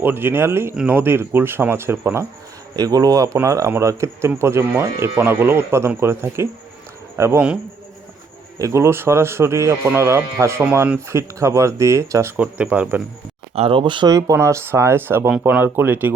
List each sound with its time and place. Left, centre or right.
0.0 s speech: right
2.7 s speech: right
3.3 s a man's voice: right
7.3 s speech: centre
8.5 s a man's voice: right
12.4 s speech: centre
13.7 s speech: right
14.1 s a man's voice: right